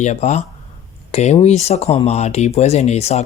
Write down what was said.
ရက်ပါ။ Game Week 19မှာဒီပွဲစဉ်တွေစ။